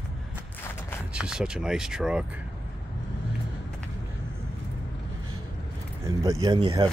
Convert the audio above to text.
It's just such a nice truck. But then you have